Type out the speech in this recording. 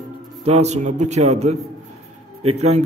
Daha sonra bu kağıdı ekran